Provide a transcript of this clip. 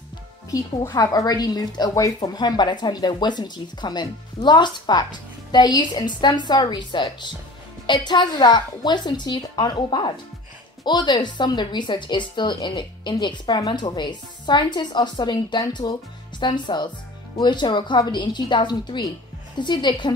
People have already moved away from home by the time their wisdom teeth come in. Last fact, their use in stem cell research. It turns out that wisdom teeth aren't all bad. Although some of the research is still in the experimental phase, scientists are studying dental stem cells, which are recovered in 2003, to see if they can